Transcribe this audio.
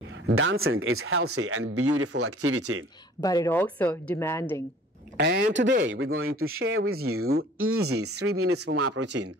Dancing is healthy and beautiful activity. But it's also demanding. And today we're going to share with you easy 3 minutes warm-up routine.